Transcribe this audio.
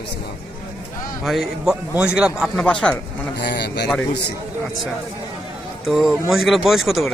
ভাই, মহিষগুলো আপনার বাসার মানে? হ্যাঁ, বাড়ির। আচ্ছা, তো মহিষগুলো বয়স কত করে?